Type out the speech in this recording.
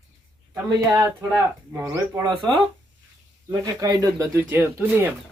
તમે યાર થોડા મોરવાઈ પડો છો. મેં કે કહી દો બધું જે હતું નહીં એમ.